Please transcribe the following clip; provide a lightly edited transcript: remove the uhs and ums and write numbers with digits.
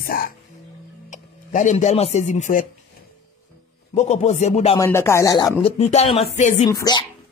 Sa. Gade m tèlman sezi m frèt. M poko poze bouda m anndan kay la la. M tèlman sezi m frèt.